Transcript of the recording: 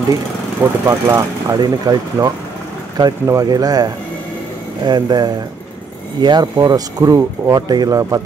போட்டு பார்க்கலாம் அப்படின்னு கழட்டினோம். கழட்டின வகையில் இந்த ஏர் போகிற ஸ்க்ரூ ஓட்டையில்.